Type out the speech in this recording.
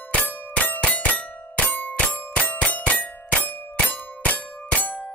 (no speech)